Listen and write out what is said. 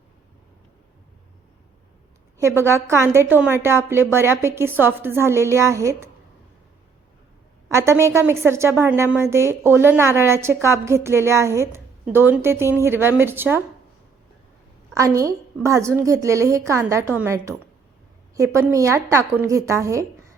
हे बघा, कांदे टोमॅटो आपले बऱ्यापैकी सॉफ्ट झालेले आहेत. आता मी एका मिक्सरच्या भांड्यामध्ये ओलं नारळाचे काप घेतलेले आहेत, 2 ते 3 हिरव्या मिरच्या आणि भाजून घेतलेले हे कांदा टोमॅटो हे पण मी यात टाकून घेत आहे.